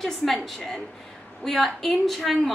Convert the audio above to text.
Just mention, we are in Chiang Mai.